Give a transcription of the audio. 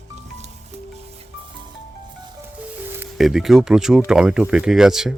এদিকেও প্রচুর টমেটো পেকে গেছে।